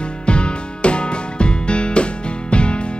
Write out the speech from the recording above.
(no speech)